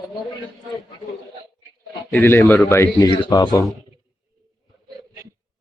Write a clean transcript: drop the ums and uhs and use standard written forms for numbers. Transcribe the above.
இதுலேயும் ஒரு பைக் நிற்கிது பாப்போம்.